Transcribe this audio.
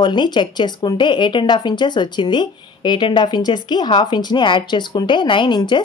హోల్ని check చేసుకుంటే 8.5 inches వచ్చింది. 8.5 ఇంచెస్కి హాఫ్ ఇంచ్ని యాడ్ చేసుకుంటే 9 ఇంచెస్.